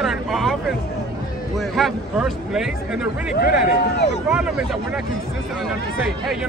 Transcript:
Our offense have burst plays, and they're really good at it. The problem is that we're not consistent enough to say, hey, you